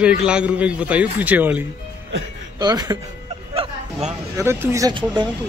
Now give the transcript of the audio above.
1 लाख रुपए की बताइए पीछे वाली। अरे तू इसे छोड़ ना तू।